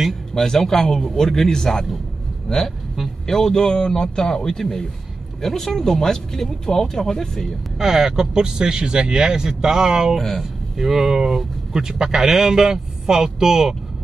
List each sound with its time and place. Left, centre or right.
0.3 s speech: centre
3.3 s speech: centre
7.8 s speech: centre
10.1 s speech: centre
10.8 s speech: centre